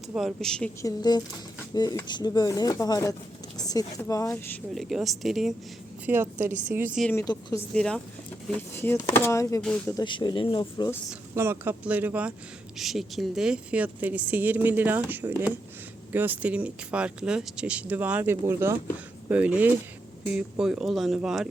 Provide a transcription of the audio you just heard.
Var bu şekilde ve üçlü böyle baharat seti var. Şöyle göstereyim. Fiyatları ise 129 lira bir fiyatı var ve burada da şöyle nofros saklama kapları var. Şu şekilde fiyatları ise 20 lira. Şöyle göstereyim, iki farklı çeşidi var ve burada böyle büyük boy olanı var.